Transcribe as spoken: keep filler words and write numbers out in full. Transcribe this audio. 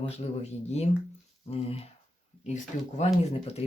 Можливо, в їді е, і в спілкуванні з непотрібними.